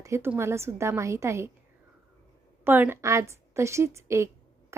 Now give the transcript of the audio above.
हे तुम्हाला सुद्धा माहीत आहे. पण आज तशीच एक.